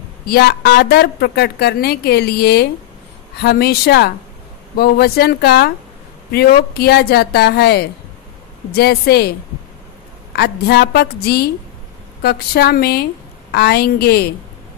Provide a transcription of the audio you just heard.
या आदर प्रकट करने के लिए हमेशा बहुवचन का प्रयोग किया जाता है। जैसे अध्यापक जी कक्षा में आएंगे।